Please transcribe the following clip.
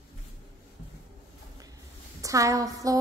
Tile floor.